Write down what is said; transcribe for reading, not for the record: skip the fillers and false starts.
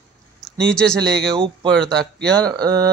नीचे से लेके ऊपर तक यार।